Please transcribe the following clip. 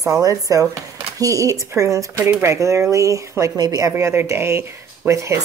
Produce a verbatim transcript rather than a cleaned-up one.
Solid. So he eats prunes pretty regularly, like maybe every other day with his.